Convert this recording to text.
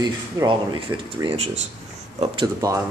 They're all going to be 53 inches up to the bottom.